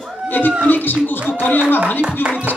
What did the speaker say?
यदि कुनै किसिमको उसको करियरमा हानि पुग्यो भने।